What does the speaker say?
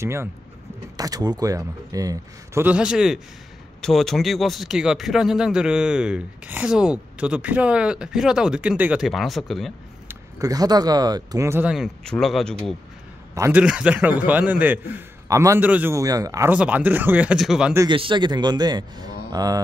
딱 좋을 거예요 아마. 예. 저도 사실 저 전기고압스키가 필요한 현장들을 계속 저도 필요하다고 느낀 때가 되게 많았었거든요. 그렇게 하다가 동훈 사장님 졸라가지고 만들어 달라고 하는데 안 만들어주고 그냥 알아서 만들라고 해가지고 만들기 시작이 된 건데. 아.